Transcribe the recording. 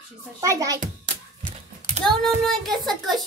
Bye bye. No, no, no, I guess I go.